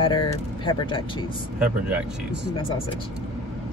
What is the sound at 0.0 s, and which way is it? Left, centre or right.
Speech, centre.